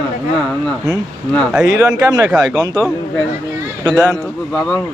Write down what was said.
না না। হুম? না। আর হিরোইন কেমনে খায় কোন তো? একটু দেন তো। বাবা।